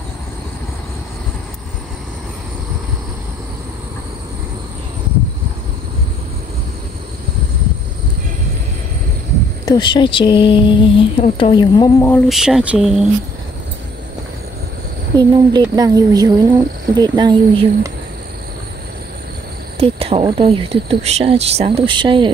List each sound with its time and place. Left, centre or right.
9.7 s speech: centre
12.1 s speech: centre
15.1 s speech: centre
19.8 s speech: right